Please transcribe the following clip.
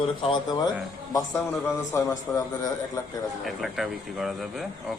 করে খাওয়াতে পারে। বাচ্চা মনে করেন 6 মাস পরে আপনার 1 লাখ টাকা। 1 লাখ টাকা বিক্রি করা যাবে।